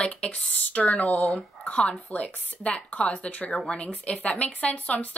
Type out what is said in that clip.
Like external conflicts that cause the trigger warnings, if that makes sense. So I'm still